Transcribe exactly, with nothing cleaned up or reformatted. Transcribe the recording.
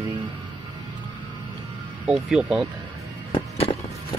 The old fuel pump.